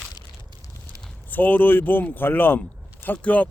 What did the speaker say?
서울의 봄 관람, 학교 앞.